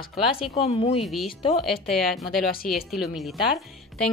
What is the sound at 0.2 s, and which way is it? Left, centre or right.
Speech, centre.